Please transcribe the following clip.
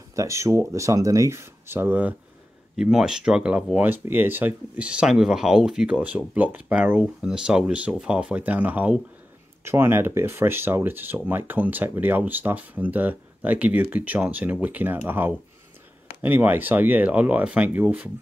That short that's underneath, so you might struggle otherwise. But yeah, so it's the same with a hole. If you've got a sort of blocked barrel and the solder's sort of halfway down the hole, try and add a bit of fresh solder to sort of make contact with the old stuff, and that'll give you a good chance in wicking out the hole. Anyway, so yeah, I'd like to thank you all for